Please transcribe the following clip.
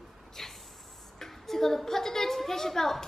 Yes! So you got to put the notification bell.